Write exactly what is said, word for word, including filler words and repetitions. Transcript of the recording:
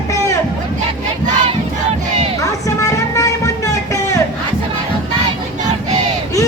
ആശമാരൊന്നായി മുന്നോട്ട്. ഈ.